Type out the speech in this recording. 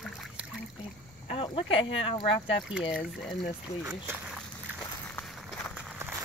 He's got a big, oh, look at him, how wrapped up he is in this leash.